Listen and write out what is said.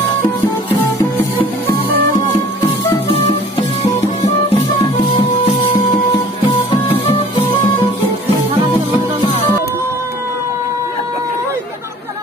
(no speech)